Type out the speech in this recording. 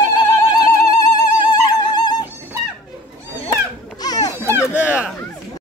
Endelea.